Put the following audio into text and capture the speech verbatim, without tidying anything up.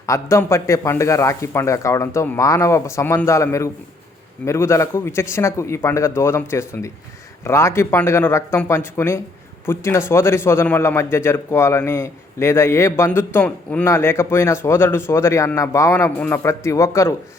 అద్దం పట్టే పండుగ రాఖీ పండుగ కావడంతో మానవ సంబంధాల మెరుగు మెరుగుదలకు, విచక్షణకు ఈ పండుగ దోహదం చేస్తుంది. రాఖీ పండుగను రక్తం పంచుకుని పుట్టిన సోదరి సోదరీమణుల మధ్య జరుపుకోవాలని, లేదా ఏ బంధుత్వం ఉన్నా లేకపోయినా సోదరుడు సోదరి అన్న భావన ఉన్న ప్రతి ఒక్కరూ.